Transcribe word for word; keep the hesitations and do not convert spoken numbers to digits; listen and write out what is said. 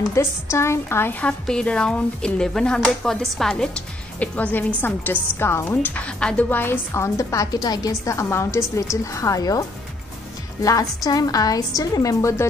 This time I have paid around eleven hundred for this palette. It was having some discount. Otherwise on the packet I guess the amount is little higher. Last time I still remember the